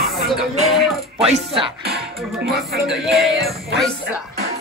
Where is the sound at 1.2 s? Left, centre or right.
Right.